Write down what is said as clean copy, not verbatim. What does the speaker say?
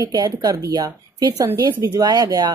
कैद कर दिया। फिर संदेश भिजवाया गया।